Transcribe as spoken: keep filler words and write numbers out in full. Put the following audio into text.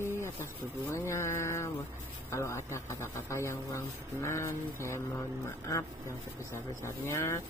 Atas dukungannya. Kalau ada kata-kata yang kurang berkenan, saya mohon maaf yang sebesar-besarnya.